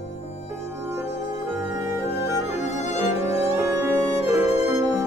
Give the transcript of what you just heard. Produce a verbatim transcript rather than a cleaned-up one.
(no speech)